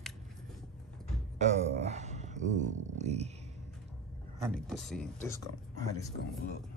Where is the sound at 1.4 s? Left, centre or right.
Right.